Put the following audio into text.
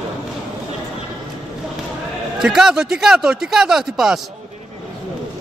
Και κάτω, και κάτω, και κάτω να χτυπάς.